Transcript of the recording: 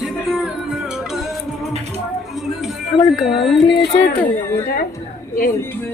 আবার গান দিয়েছে তো।